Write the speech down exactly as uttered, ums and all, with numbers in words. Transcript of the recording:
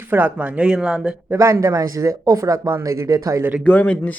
Fragman yayınlandı ve ben de hemen size o fragmanla ilgili detayları görmediğiniz.